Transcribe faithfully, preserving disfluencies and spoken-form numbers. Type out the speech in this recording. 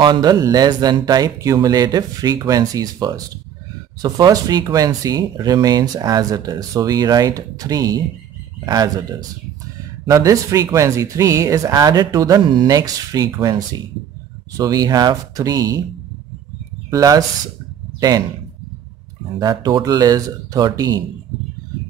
On the less than type cumulative frequencies first. So first frequency remains as it is. So we write three as it is. Now this frequency three is added to the next frequency. So we have three plus ten, and that total is thirteen.